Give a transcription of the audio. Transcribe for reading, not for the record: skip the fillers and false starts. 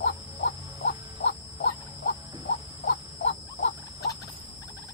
(no speech)